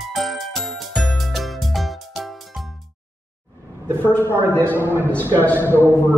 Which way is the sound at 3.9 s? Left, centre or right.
Right.